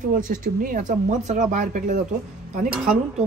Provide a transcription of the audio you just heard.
सिस्टीमनी याचा मध सगळा बाहेर फेकला जातो आणि खालून तो.